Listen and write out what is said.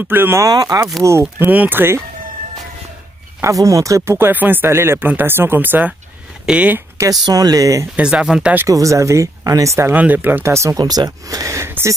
Simplement à vous montrer pourquoi il faut installer les plantations comme ça et quels sont les avantages que vous avez en installant des plantations comme ça. Si